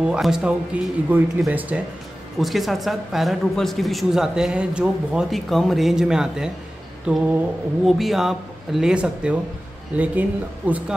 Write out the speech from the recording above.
समझता हूँ कि ego Italy best है। उसके साथ साथ पैराट्रूपर्स के भी शूज़ आते हैं जो बहुत ही कम रेंज में आते हैं, तो वो भी आप ले सकते हो, लेकिन उसका।